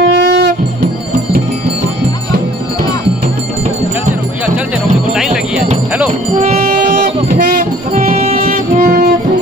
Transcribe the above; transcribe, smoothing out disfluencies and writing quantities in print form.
चलते रहो भैया, चलते रहो, देखो लाइन लगी है। हेलो।